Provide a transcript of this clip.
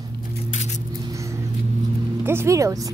This video is